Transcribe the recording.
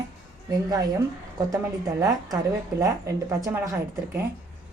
வெங்காயம், கொத்தமல்லி தழை, கருவேப்பிலை, 2 பச்சை மிளகாய் எடுத்திருக்கேன்.